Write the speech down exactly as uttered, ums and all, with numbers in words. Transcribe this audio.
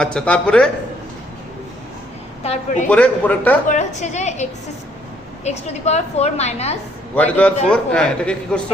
আচ্ছা, তারপরে? তারপরে উপরে উপরেরটা? উপরে হচ্ছে যে x x to the power four minus Y to the power four. হ্যাঁ, এটাকে কি করছো?